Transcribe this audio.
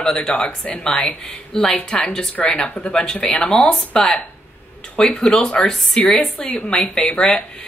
Other dogs in my lifetime, just growing up with a bunch of animals, but toy poodles are seriously my favorite.